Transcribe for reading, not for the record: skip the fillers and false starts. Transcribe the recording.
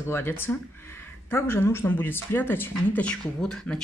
Сгладятся. Также нужно будет спрятать ниточку вот на.